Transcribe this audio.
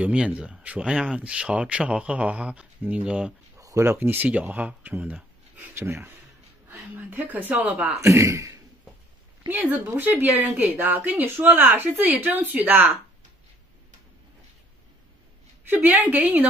有面子，说哎呀，好吃好喝好哈，那个回来我给你洗脚哈什么的，这么样。哎呀妈，太可笑了吧！面子不是别人给的，跟你说了是自己争取的，是别人给你的。